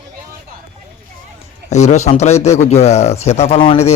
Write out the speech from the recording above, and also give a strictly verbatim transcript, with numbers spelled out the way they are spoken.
ఈరోజు సంతలో అయితే కొంచెం సీతాఫలం అనేది.